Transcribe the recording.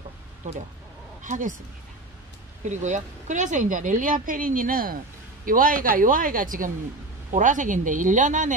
노력하겠습니다. 그리고요. 그래서 이제 렐리아 페리니는 요 아이가 지금 보라색인데 1년 안에.